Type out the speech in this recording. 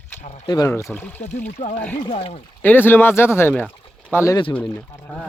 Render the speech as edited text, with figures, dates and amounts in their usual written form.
এই বানানো শোন। এটা ছিল মাছ যেতে থাকে মিয়া, পারলে এটা ছিল না।